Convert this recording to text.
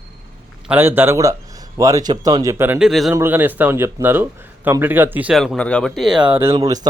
అలాగే ధర కూడా వారికి చెప్తామని చెప్పారండి. రీజనబుల్గానే ఇస్తామని చెప్తున్నారు. కంప్లీట్గా తీసేయాలనుకున్నారు కాబట్టి రీజనబుల్ ఇస్తాం.